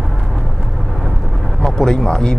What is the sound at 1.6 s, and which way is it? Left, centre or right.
Speech, centre.